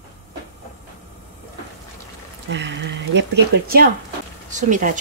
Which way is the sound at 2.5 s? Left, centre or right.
Right.